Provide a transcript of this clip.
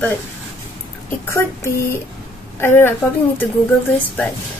But it could be, I don't know, I probably need to Google this, but